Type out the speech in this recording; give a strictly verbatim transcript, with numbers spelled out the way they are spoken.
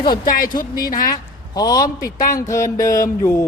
สนใจชุดนี้นะฮะ พร้อมติดตั้งเทิร์นเดิมอยู่